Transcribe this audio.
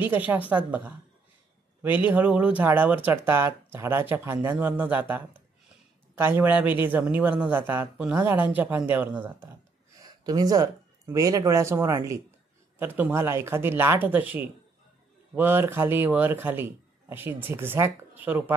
कशा असतात बघा. वेली हळूहळू झाडावर चढतात, झाडाच्या फांद्यांवरनं जातात. काही वेळा वेली जमिनीवरनं जातात, पुन्हा झाडांच्या फांद्यावरनं जातात. तुम्ही जर वेल डोळ्यासमोर आणलीत तर तुम्हाला एखादी लाट जशी वर खाली वर खाली अशी झिगझॅग स्वरूपात.